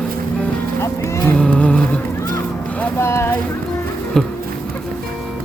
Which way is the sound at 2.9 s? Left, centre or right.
Left.